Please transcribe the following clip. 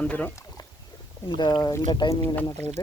வந்துடும். இந்த டைமிங்கில் நடுறது.